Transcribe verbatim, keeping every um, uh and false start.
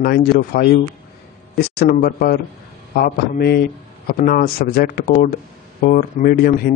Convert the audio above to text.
nine zero five. इस number पर आप हमें अपना सब्जेक्ट कोड और मीडियम हिंदी।